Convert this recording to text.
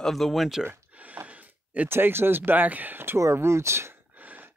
Of the winter. It takes us back to our roots.